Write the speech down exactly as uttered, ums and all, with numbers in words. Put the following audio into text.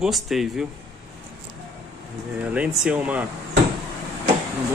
Gostei, viu? É, além de ser uma um